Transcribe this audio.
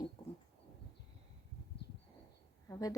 А ви,